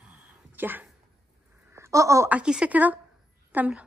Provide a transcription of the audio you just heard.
Ya. Oh, aquí se quedó. Dámelo.